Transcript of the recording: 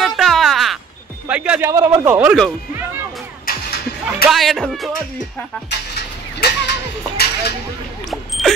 এটা বাইক আছে, আবার আবার গো, আবার গো। ভাই এটা।